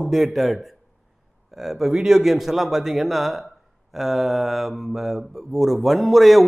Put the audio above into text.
Outdated. இப்போ video games எல்லாம் பார்த்தீங்கன்னா ஒரு வன்முறையை.